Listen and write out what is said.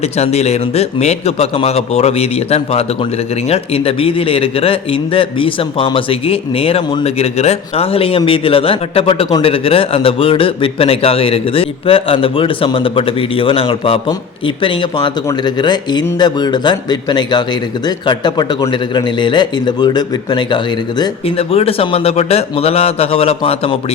சந்தியில இருந்து மேற்கு பக்கமாக போகிற வீதியை தான் பார்த்து கொண்டிருக்கிறீங்க. இந்த வீதியில் இருக்கிற இந்த பீசம் பார்மசிக்கு நேரம் முன்னுக்கு இருக்கிற நாகலிங்கம் வீதியில தான் கட்டப்பட்டு கொண்டிருக்கிற அந்த வீடு விற்பனைக்காக இருக்குது. இப்போ அந்த வீடு சம்பந்தப்பட்ட வீடியோவை நாங்கள் பார்ப்போம். இப்போ நீங்கள் பார்த்து கொண்டிருக்கிற இந்த வீடு தான் விற்பனைக்காக இருக்குது. கட்டப்பட்டு கொண்டிருக்கிற நிலையில இந்த வீடு விற்பனைக்காக இருக்குது. இந்த வீடு சம்பந்தப்பட்ட முதலாவது தகவலை பார்த்தோம்.